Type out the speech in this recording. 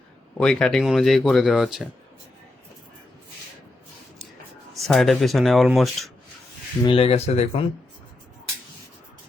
ওই কাটিং অনুযায়ী করে দেওয়া হচ্ছে। সাইডে পিছনে অলমোস্ট মিলে গেছে দেখুন।